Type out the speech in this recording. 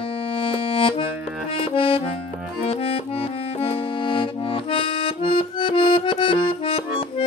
(no speech)